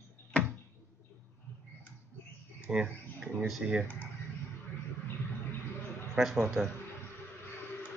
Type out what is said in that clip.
Here, can you see here? Fresh water.